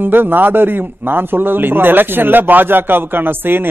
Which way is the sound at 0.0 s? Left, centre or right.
Right.